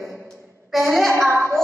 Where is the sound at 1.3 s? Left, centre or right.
Right.